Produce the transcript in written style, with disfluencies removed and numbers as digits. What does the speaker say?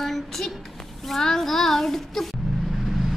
Sick. வாங்க அடுத்து.